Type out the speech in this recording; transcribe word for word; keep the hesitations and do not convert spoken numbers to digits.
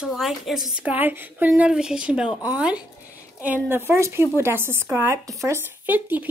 To like and subscribe, put the notification bell on, and the first people that subscribe, the first fifty people.